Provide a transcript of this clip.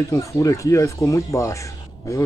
Um furo aqui, aí ficou muito baixo. Aí eu